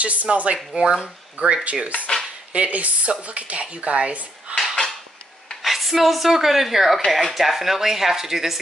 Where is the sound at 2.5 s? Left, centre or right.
Right.